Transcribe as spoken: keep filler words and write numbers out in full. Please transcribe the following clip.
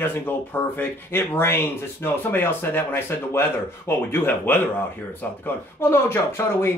Doesn't go perfect. It rains, it snows. Somebody else said that when I said the weather. Well, we do have weather out here in South Dakota. Well, no joke. So do we.